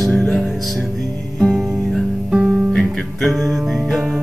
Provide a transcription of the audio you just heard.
Será ese día en que te diga.